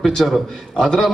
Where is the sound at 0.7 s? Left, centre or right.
Centre.